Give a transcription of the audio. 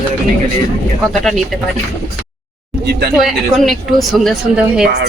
কতটা নিতে পারি। তো এখন একটু সন্ধ্যা সন্ধ্যা হয়ে এসছে।